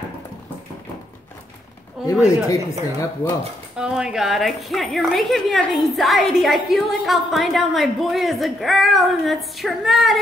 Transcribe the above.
They really taped this thing up well. Oh my God, I can't. You're making me have anxiety. I feel like I'll find out my boy is a girl, and that's traumatic.